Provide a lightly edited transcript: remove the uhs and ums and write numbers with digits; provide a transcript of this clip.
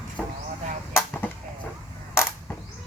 อ๋อดาวเจ็ดแปด